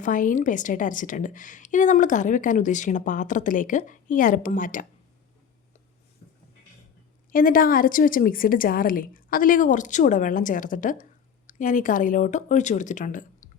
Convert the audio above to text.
Fine പേസ്റ്റായിട്ട് അരച്ചിട്ടുണ്ട്. ഇനി നമ്മൾ കറി വെക്കാൻ ഉദ്ദേശിക്കുന്ന പാത്രത്തിലേക്ക് ഈ അരപ്പ് മാറ്റാം. എന്നിട്ട് ആ അരച്ചു വെച്ച മിക്സിയുടെ ജാറില്ലേ, അതിലേക്ക് കുറച്ചുകൂടെ വെള്ളം ചേർത്തിട്ട് ഞാൻ ഈ കറിയിലോട്ട് ഒഴിച്ചു കൊടുത്തിട്ടുണ്ട്.